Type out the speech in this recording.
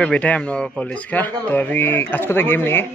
बैठा है हम लोग कॉलेज का, तो अभी आज को तो गेम नहीं है।